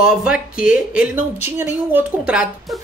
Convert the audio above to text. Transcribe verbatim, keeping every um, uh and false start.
Prova que ele não tinha nenhum outro contrato.